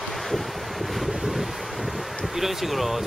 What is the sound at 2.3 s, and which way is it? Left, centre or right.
Speech, centre.